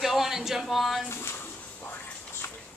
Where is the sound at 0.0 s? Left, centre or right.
Centre.